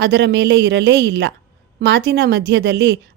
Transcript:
ಅದರ ಮೇಲೆ ಇರಲೇ ಇಲ್ಲ. ಮಾತಿನ ಮಧ್ಯದಲ್ಲಿ.